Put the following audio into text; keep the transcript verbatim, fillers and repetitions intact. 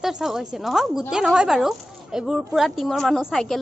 চাব আহিছে। নহয়, গোটেই নহয় বাৰু, এইবোৰ পূৰা টীমৰ মানুহ চাইকেল।